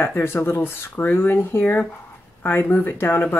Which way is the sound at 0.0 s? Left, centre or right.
Left.